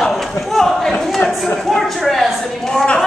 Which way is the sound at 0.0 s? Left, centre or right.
Centre.